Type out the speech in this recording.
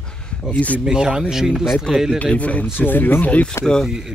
Auf die mechanische industrielle Revolution Begriff der